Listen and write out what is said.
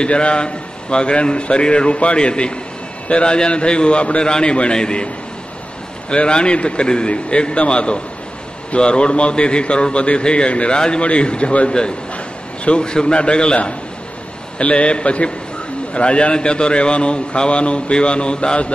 જરા વાઘરાન શરીરે રૂપાળી હતી, એટલે રાજાને થયું આપણે રાણી બનાવી દઈએ, એટલે રાણી કરી દીધી. એકદમ આ તો જો આ રોડમાંથી કરોડપતિ થઈ ગયા, રાજ મળી ગયું જબરજસ્ત, સુખ સુખના ઢગલા. એટલે પછી રાજાને ત્યાં તો રહેવાનું, ખાવાનું, પીવાનું, દાસ.